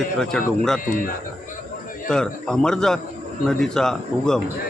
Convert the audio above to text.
क्षेत्राच्या डोंगरातून झाला, तर अमरजा नदीचा उगम.